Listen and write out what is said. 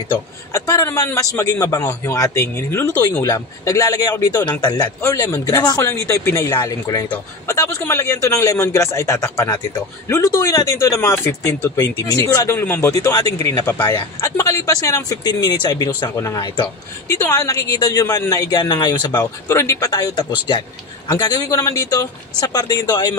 Ito. At para naman mas maging mabango yung ating lulutuing ulam, naglalagay ako dito ng tanlad or lemongrass. Ginawa ko lang dito ay pinailalim ko lang ito. Matapos ko malagyan to ng lemongrass ay tatakpan natin ito. Lulutuin natin ito ng mga 15 to 20 minutes. Siguradong lumambot itong ating green na papaya. At makalipas nga ng 15 minutes ay binuksan ko na nga ito. Dito nga nakikita nyo man na igan na nga yung sabaw, pero hindi pa tayo tapos dyan. Ang gagawin ko naman dito sa parte nito ay